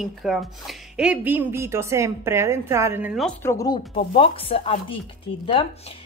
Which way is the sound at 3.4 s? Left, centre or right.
Centre.